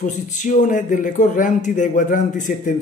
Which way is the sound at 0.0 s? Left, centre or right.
Left.